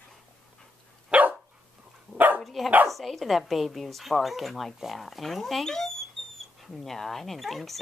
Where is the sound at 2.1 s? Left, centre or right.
Right.